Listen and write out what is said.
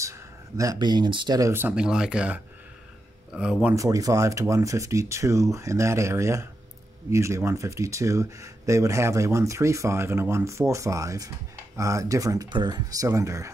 That being, instead of something like a 145 to 152 in that area, usually a 152, they would have a 135 and a 145, different per cylinder.